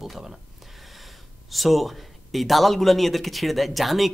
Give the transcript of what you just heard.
বলতে হবে না। সো এই দালালগুলা নিয়ে এদেরকে ছেড়ে দেয়, জানে।